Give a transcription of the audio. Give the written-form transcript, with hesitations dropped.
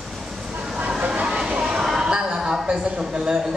นั่นแหละครับไปสนุกกันเลย